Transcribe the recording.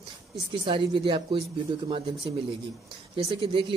इसकी सारी विधि आपको इस वीडियो के माध्यम से मिलेगी। जैसे कि देख।